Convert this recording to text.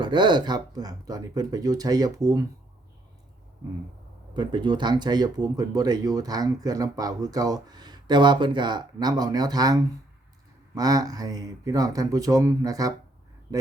เด้อครับตอนนี้เพิ่นไปอยู่ชัยภูมิ เพิ่นไปอยู่ทางชัยภูมิเพิ่นบ่ได้อยู่ทางเขื่อนลำปาวคือเก่าแต่ว่าเพิ่นก็นำเอาแนวทาง มาให้พี่น้องท่านผู้ชมนะครับ